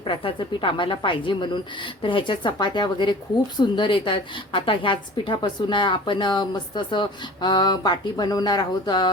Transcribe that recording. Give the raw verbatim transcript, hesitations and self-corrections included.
प्रथाचं पीठ आम्हाला पाहिजे म्हणून. तर ह्याच्या चपात्या वगैरे खूप सुंदर येतात. आता ह्याच पिठापासून आपण मस्त असं बाटी बनवणार आहोत.